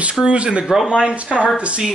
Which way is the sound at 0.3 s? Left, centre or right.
Right.